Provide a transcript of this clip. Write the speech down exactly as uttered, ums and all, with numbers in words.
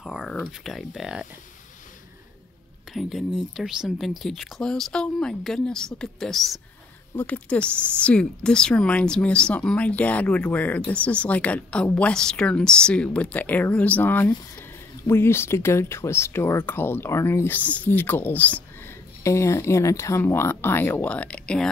Carved, I bet. Kind of neat. There's some vintage clothes. Oh my goodness, look at this. Look at this suit. This reminds me of something my dad would wear. This is like a, a Western suit with the arrows on. We used to go to a store called Arnie Siegel's and, in Ottumwa, Iowa, and